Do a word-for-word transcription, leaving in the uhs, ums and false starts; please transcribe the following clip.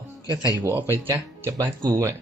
แค่ใส่หัวออกไปจ้ะจากบ้านกูอ่ะ